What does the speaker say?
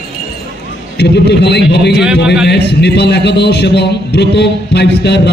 চতুর্থ খেলাই হবে এর পরের ম্যাচ নেপাল একাদশ এবং ব্রত 5 স্টার।